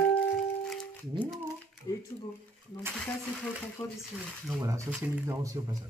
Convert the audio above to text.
C'est mignon, hein? Et tout beau. Donc tout ça, c'est pour le concours dessiné. Donc voilà, ça c'est Milda aussi au passage.